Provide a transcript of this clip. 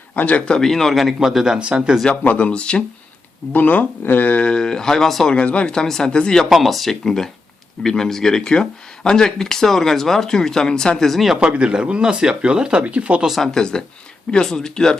Ancak tabii inorganik maddeden sentez yapmadığımız için bunu hayvansal organizma vitamin sentezi yapamaz şeklinde bilmemiz gerekiyor. Ancak bitkisel organizmalar tüm vitamin sentezini yapabilirler. Bunu nasıl yapıyorlar? Tabii ki fotosentezle. Biliyorsunuz bitkiler